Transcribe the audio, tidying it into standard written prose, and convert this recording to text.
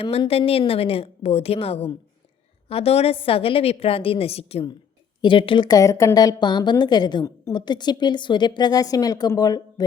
ബ്രഹ്മം തന്നെ എന്നവന് ബോധ്യമാകും. അതോടെ സകല വിഭ്രാന്തി നശിക്കും. ഇരുട്ടിൽ കയർ കണ്ടാൽ പാമ്പെന്ന് കരുതും. മുത്തുച്ചിപ്പിയിൽ സൂര്യപ്രകാശമേൽക്കുമ്പോൾ.